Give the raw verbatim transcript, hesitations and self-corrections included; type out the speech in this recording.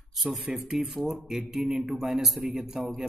So fifty four, eighteen into minus three कितना हो गया?